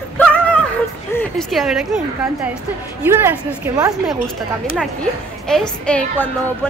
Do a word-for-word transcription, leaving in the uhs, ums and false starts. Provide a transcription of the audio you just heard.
¡Vamos! Es que la verdad que me encanta esto. Y una de las cosas que más me gusta también de aquí es eh, cuando ponen